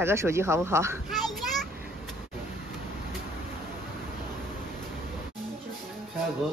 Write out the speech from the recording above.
开个手机好不好？开个。